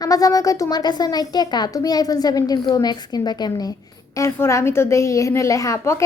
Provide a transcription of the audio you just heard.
আমার জামাই কয় তোমার কাছে নাই টাকা, তুমি iPhone 17 Pro Max কিনবা কেমনে? এরপর আমি তো দেখি এখানে লেখা পকেট।